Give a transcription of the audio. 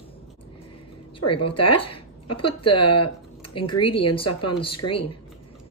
Sorry about that. I'll put the ingredients up on the screen.